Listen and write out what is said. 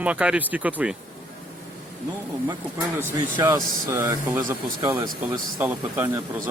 Макарівські котли? Ну, ми купили в свій час, коли запускались, коли стало питання про